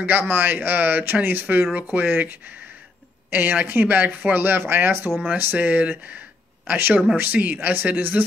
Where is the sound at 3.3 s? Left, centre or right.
Right.